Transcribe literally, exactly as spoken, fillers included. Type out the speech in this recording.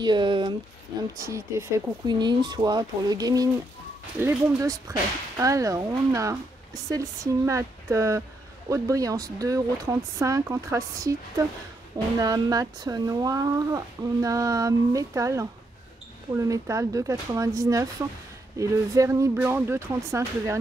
Euh, un petit effet cocooning, soit pour le gaming. Les bombes de spray. Alors, on a celle-ci mat euh, haute brillance, deux euros trente-cinq, anthracite. On a mat noir, on a métal, pour le métal deux quatre-vingt-dix-neuf et le vernis blanc deux trente-cinq, le vernis.